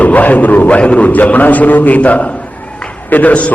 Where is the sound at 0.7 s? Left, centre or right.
Left.